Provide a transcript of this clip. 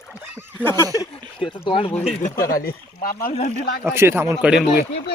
त्याचं तोंड बोलून खाली. अक्षय थांबून कडेन बघूया.